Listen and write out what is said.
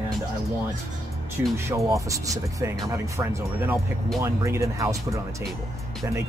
And I want to show off a specific thing, or I'm having friends over, then I'll pick one, bring it in the house, put it on the table. Then they